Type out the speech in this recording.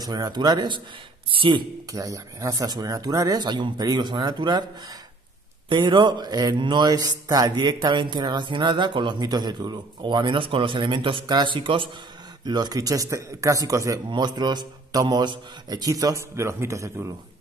Sobrenaturales. Sí que hay amenazas sobrenaturales, hay un peligro sobrenatural, pero no está directamente relacionada con los mitos de Cthulhu, o al menos con los elementos clásicos, los clichés clásicos de monstruos, tomos, hechizos de los mitos de Cthulhu.